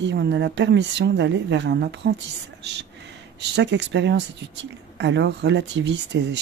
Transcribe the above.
On a la permission d'aller vers un apprentissage. Chaque expérience est utile, alors relativise tes échecs.